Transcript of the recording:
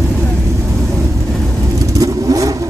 (no speech)